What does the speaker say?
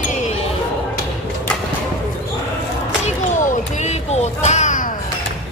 치고 들고 땅.